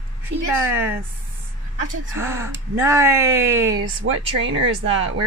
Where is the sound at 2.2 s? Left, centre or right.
Centre.